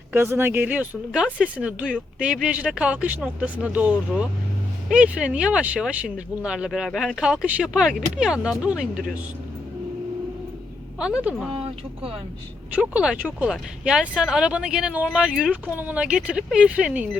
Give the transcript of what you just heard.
Gazına geliyorsun. Gaz sesini duyup debriyajı da kalkış noktasına doğru el freni yavaş yavaş indir bunlarla beraber. Hani kalkış yapar gibi bir yandan da onu indiriyorsun. Anladın mı? Aa, çok kolaymış. Çok kolay, çok kolay. Yani sen arabanı gene normal yürür konumuna getirip el frenini indiriyorsun.